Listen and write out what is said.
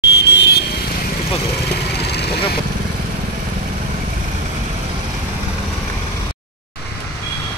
Oke.